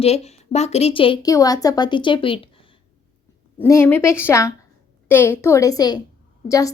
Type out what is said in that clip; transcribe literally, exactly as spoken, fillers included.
म्हणजे भाकरीचे किंवा चपातीचे पीठ नेहमीपेक्षा ते थोडेसे जास्त.